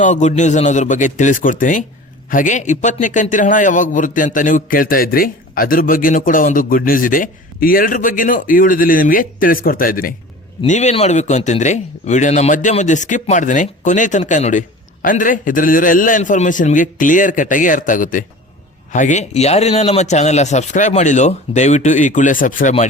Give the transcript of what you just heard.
Good news ಅನ್ನೋದ್ರ ಬಗ್ಗೆ ತಿಳಿಸ್ಕೊಡ್ತೀನಿ. ಹಾಗೆ 20ನೇ ಕಂತಿನ ಹಣ ಯಾವಾಗ ಬರುತ್ತೆ ಅಂತ ನೀವು ಕೇಳ್ತಾ ಇದ್ರಿ, ಅದ್ರ ಬಗ್ಗೆನೂ ಕೂಡ ಒಂದು ಗುಡ್ ನ್ಯೂಸ್ ಇದೆ. ಈ ಎರಡರ ಬಗ್ಗೆನೂ ಈ ವಿಡಿಯೋದಲ್ಲಿ ನಿಮಗೆ ತಿಳಿಸ್ಕೊಡ್ತಾ ಇದ್ದೀನಿ. ನೀವೇನ್ ಮಾಡಬೇಕು ಅಂತಂದ್ರೆ, ವಿಡಿಯೋನ ಮಧ್ಯೆ ಮಧ್ಯೆ ಸ್ಕಿಪ್ ಮಾಡ್ದೇನೆ ಕೊನೆ ತನಕ ನೋಡಿ. ಅಂದ್ರೆ ಇದರಲ್ಲಿರೋ ಎಲ್ಲ ಇನ್ಫಾರ್ಮೇಶನ್ ನಿಮಗೆ ಕ್ಲಿಯರ್ ಕಟ್ ಆಗಿ ಅರ್ಥ ಆಗುತ್ತೆ. ಹಾಗೆ ಯಾರಿನ ನಮ್ಮ ಚಾನೆಲ್ ಸಬ್ಸ್ಕ್ರೈಬ್ ಮಾಡಿಲ್ಲೋ, ದಯವಿಟ್ಟು ಈ ಕೂಡಲೇ ಸಬ್ಸ್ಕ್ರೈಬ್ ಮಾಡಿ.